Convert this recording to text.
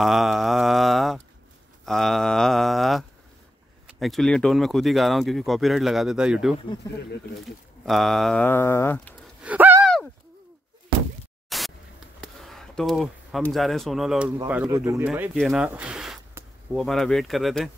Actually ये tone मैं खुद ही गा रहा हूँ क्योंकि कॉपीराइट लगा देता है यूट्यूब। तो हम जा रहे हैं सोनल और पारुल को ढूंढने कि है ना, वो हमारा वेट कर रहे थे।